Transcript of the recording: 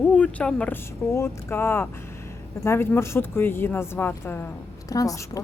Маршрутка. Навіть маршруткою її назвати важко.